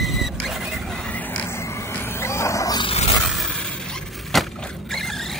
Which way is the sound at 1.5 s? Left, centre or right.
Left.